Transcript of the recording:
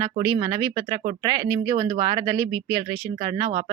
ಕೊಡಿ, ಮನವಿ ಪತ್ರ ಕೊಟ್ಟರೆ ನಿಮಗೆ ಒಂದು ವಾರದಲ್ಲಿ BPL ration ಕಾರ್ಡ್ನ ವಾಪಸ್.